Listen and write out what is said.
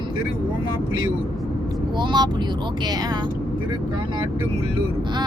Thiru Omapuliyur. Omapuliyur, okay. Thiru Kanattu Mullur.